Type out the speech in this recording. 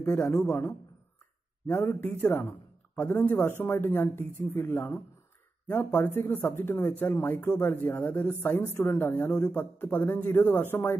പേര് അനൂപാണ്. ഞാനൊരു ടീച്ചറാണ്. 15 വർഷമായിട്ട് ഞാൻ ടീച്ചിങ് ഫീൽഡിലാണ്. ഞാൻ പഠിച്ചിരിക്കുന്ന സബ്ജക്റ്റ് എന്ന് വെച്ചാൽ മൈക്രോബയോളജിയാണ്. അതായത് ഒരു സയൻസ് സ്റ്റുഡൻ്റാണ്. ഞാനൊരു 10, 15, 20 വർഷമായിട്ട്.